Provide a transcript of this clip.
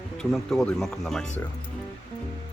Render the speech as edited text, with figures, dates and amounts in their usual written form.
두 명 뜨거도 이만큼 남아있어요.